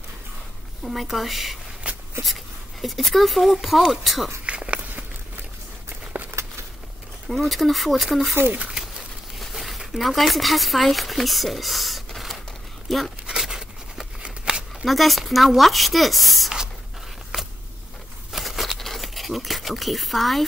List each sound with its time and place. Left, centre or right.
0.8 s speech: centre
1.8 s a sound: right
2.2 s speech: centre
4.5 s walk: right
7.2 s speech: centre
8.5 s bird: centre
9.4 s speech: centre
13.3 s a sound: centre
14.9 s speech: centre
18.3 s a sound: centre